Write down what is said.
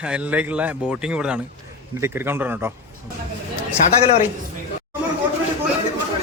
ഐലൻഡിലേക്കുള്ള boating ഇവിടെ നിന്നാണ്. Ticket കൗണ്ടറാണ് കേട്ടോ. സ്റ്റാർട്ടാക്കല്ലോ പറയും.